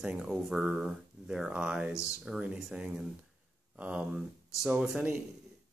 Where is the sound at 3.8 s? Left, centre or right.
Centre.